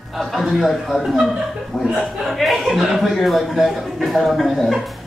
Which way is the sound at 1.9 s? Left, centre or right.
Centre.